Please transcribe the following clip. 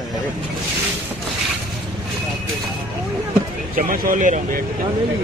चम्मच और ले रहा हूँ भैया।